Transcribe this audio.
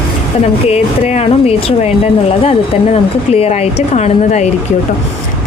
അപ്പോൾ നമുക്ക് എത്രയാണോ മീറ്റർ വേണ്ടതെന്നുള്ളത് അത് തന്നെ നമുക്ക് ക്ലിയർ ആയിട്ട് കാണുന്നതായിരിക്കും കേട്ടോ.